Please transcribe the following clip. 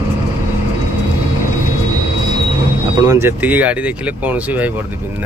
ଆପଣମାନେ ଯେତିକି ଗାଡ଼ି ଦେଖିଲେ, କୌଣସି ଭାଇ ବର୍ଦ୍ଦି ପିନ୍ଧି।